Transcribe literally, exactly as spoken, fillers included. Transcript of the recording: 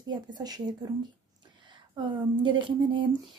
भी आपके साथ शेयर करूँगी। ये देखिए, मैंने।